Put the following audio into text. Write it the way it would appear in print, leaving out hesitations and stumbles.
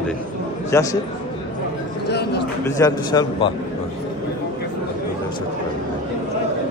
Жашы? 1,5 жашар ба.